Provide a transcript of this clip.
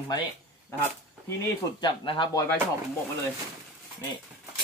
มานี่นะครับ ที่นี่สุดจัดนะครับบอยไบค์ช็อปผมบอกไว้เลย นี่